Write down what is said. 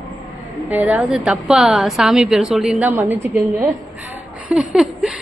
ஏதாவது தப்பாக சாமி பேர் சொல்லியிருந்தா மன்னிச்சுக்கோங்க.